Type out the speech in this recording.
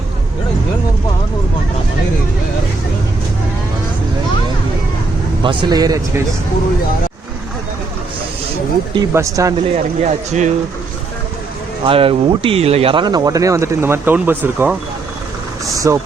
700 ரூபா 600 ரூபான்றான் மலை ரயிலில். பஸ்ஸில் ஏறியாச்சு கைஸ். ஊட்டி பஸ் ஸ்டாண்டில் இறங்கியாச்சு. ஊட்டியில் இறங்கின உடனே வந்துட்டு இந்த மாதிரி டவுன் பஸ் இருக்கும். ஸோ.